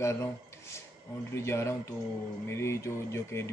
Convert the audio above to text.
कर रहा हूँ, ऑन ड्यूटी जा रहा हूँ। तो मेरी जो कि।